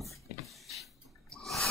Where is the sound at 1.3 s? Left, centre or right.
Centre.